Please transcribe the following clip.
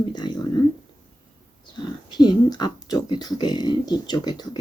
이거는. 자, 핀 앞쪽에 2개, 뒤쪽에 2개.